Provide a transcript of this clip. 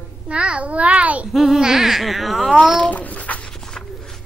Not right now.